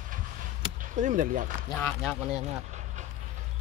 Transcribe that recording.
Tadi udah lihat. Nya, nya mana nya.